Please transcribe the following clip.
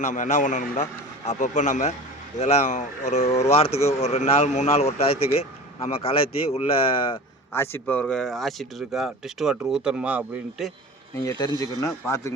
நம்ம என்ன பண்ணணும்னா அப்பப்போ நம்ம இதெல்லாம் ஒரு வாரத்துக்கு ஒரு 2 நாள் 3 நாள் ஒரு டயத்துக்கு நம்ம கலத்தி உள்ள acid power acid இருக்கா, டெஸ்ட் வாட்டர் ஊற்றணுமா அப்படின்ட்டு நீங்கள் தெரிஞ்சுக்கணும், பார்த்துங்க.